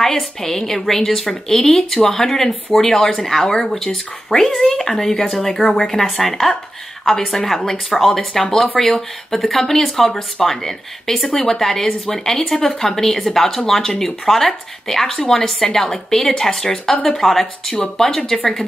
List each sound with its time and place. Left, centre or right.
0.0 s a woman's voice: centre
5.8 s a woman's voice: centre
8.2 s a woman's voice: centre
16.9 s speech: left
17.2 s a woman's voice: centre